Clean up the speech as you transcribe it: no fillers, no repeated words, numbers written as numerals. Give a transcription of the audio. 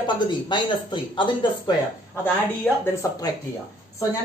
പകുതി -3, അതിന്റെ സ്ക്വയർ, അത് ആഡ് ചെയ്യുക, then subtract ചെയ്യുക. സോ ഞാൻ